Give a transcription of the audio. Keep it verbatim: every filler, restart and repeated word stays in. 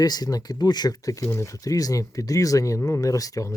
десять накидочок, такі вони тут різні, підрізані, ну, не розтягнуті.